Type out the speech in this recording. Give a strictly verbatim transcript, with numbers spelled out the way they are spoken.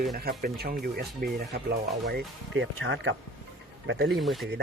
นะครับเป็นช่อง USB นะครับ เราเอาไว้เสียบชาร์จกับ แบตเตอรี่มือถือ